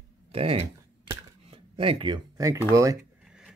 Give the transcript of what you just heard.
Dang. Thank you. Thank you, Willie.